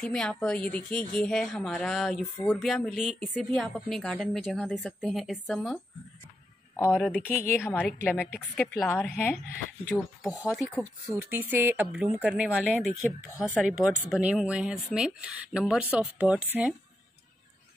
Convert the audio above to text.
में आप ये देखिए, ये है हमारा यूफोरबिया मिली, इसे भी आप अपने गार्डन में जगह दे सकते हैं इस समय। और देखिए ये हमारे क्लेमेटिक्स के फ्लावर हैं जो बहुत ही खूबसूरती से अब ब्लूम करने वाले हैं। देखिए बहुत सारे बर्ड्स बने हुए हैं इसमें, numbers of birds हैं।